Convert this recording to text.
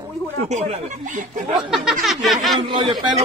Órale. Y un rollo de pelo.